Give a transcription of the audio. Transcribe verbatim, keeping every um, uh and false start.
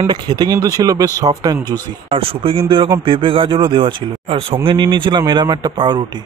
খেতে কিন্তু ছিল বেশ soft and juicy. আর স্যুপে কিন্তু এরকম পেঁপে গাজরও দেওয়া ছিল। আর সঙ্গে নিয়ে নিয়েছিলাম এরম একটা পাউরুটি।